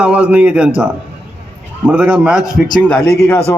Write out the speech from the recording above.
आवाज नाही आहे त्यांचा. मला तर काय मॅच फिक्सिंग झाली की काय असं.